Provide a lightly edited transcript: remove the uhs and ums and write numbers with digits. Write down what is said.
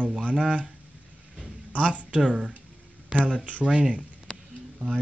Arowana after pellet training.